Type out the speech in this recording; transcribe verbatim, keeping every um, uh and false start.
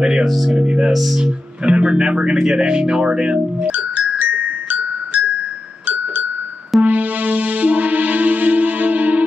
Video is just gonna be this, and then we're never gonna get any Nord in.